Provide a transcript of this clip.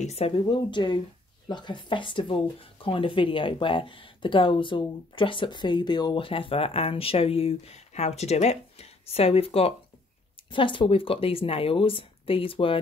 So we will do like a festival kind of video where the girls will dress up Phoebe or whatever and show you how to do it. So we've got, first of all, we've got these nails. These were